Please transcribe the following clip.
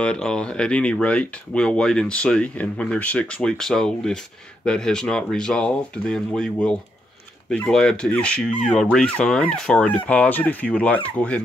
But at any rate, we'll wait and see. And when they're 6 weeks old, if that has not resolved, then we will be glad to issue you a refund for a deposit if you would like to go ahead.